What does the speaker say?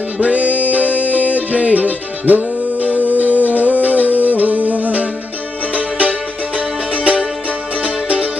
Bridges, Lord.